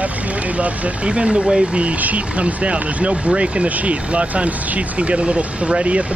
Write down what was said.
Absolutely loves it. Even the way the sheet comes down, there's no break in the sheet. A lot of times sheets can get a little thready at the